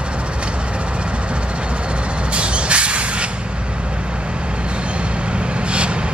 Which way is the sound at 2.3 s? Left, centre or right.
Right.